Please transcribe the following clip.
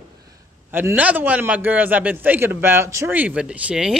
Another one of my girls I've been thinking about, Treva. She ain't